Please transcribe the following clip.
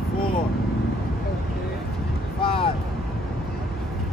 4, 5.